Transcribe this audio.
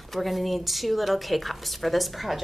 We're gonna need two little K-cups for this project.